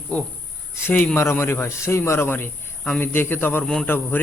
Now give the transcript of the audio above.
ও সেই মারামারি ভাই, সেই মারামারি। আমি দেখে তো আমার মনটা ভরে।